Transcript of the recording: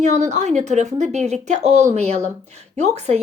Dünyanın aynı tarafında birlikte olmayalım. Yoksa.